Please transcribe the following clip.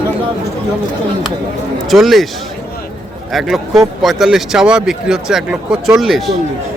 40। 1,45,000 চাওয়া, বিক্রি হচ্ছে 1,40,000।